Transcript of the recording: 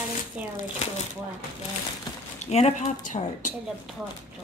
Sandwich for breakfast. And a Pop-Tart. And a Pop-Tart.